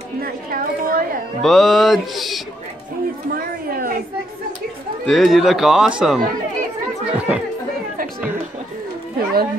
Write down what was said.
Not cowboy. Butch. Hey, it's Mario. Dude, you look awesome. Actually, it was.